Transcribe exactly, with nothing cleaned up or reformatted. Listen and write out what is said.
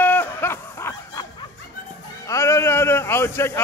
I don't know. I don't know. I'll check.